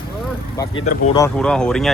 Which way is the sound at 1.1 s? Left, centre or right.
Centre.